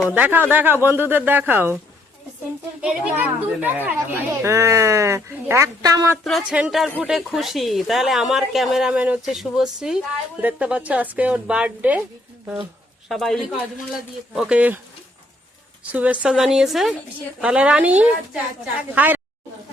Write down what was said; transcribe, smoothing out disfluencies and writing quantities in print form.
দেখাও দেখাও, বন্ধুদের দেখাও। হ্যাঁ, একটা মাত্র সেন্টার ফুটে খুশি। তাহলে আমার ক্যামেরাম্যান হচ্ছে শুভশ্রী, দেখতে পাচ্ছ আজকে ওর বার্থডে, সবাই ওকে শুভেচ্ছা জানিয়েছে। তাহলে রানী, হাই।